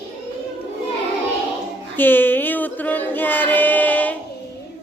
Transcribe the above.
केळी उतरून घ्या रे.